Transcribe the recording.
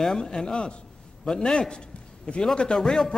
Them and us. But next, if you look at the real